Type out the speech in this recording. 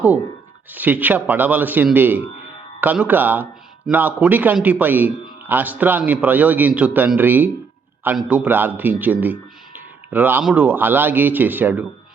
శిక్ష పడవలసిందే, కనుక నా కుడి కంటిపై అస్త్రాన్ని ప్రయోగించు తండ్రి అంటూ ప్రార్థించింది. రాముడు అలాగే చేశాడు.